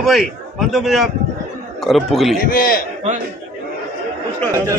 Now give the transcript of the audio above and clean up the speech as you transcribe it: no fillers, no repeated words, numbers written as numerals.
50, 19. కరుపుగిలి.